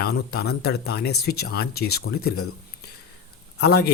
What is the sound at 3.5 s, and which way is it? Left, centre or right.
Speech, left.